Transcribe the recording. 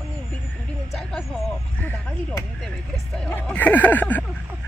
언니, 우리는 짧아서 밖으로 나갈 일이 없는데 왜 그랬어요?